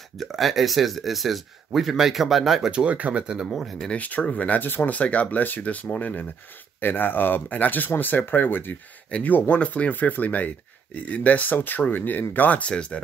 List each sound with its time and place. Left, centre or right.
0.2 s speech: centre
2.7 s speech: right
3.4 s speech: centre
3.9 s speech: left
4.9 s speech: left
6.8 s speech: left
9.1 s speech: left